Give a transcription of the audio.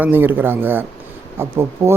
குழந்தைங்க இருக்கிறாங்க. அப்போ.